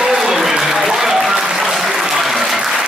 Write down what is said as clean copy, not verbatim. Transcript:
All the winners. What a fantastic night.